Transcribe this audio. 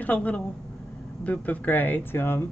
Got a little boop of gray to him.